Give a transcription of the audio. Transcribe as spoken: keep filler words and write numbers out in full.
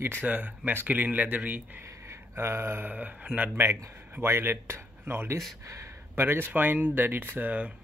It's a masculine, leathery, uh, nutmeg, violet and all this, but I just find that it's a